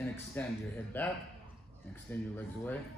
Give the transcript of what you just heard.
And extend your head back, and extend your legs away.